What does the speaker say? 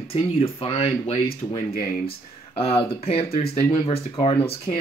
Continue to find ways to win games. The Panthers, they win versus the Cardinals. Cam